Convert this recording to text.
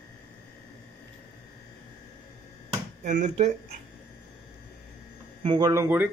എന്നിട്ട് മുകളിലും കൂടി.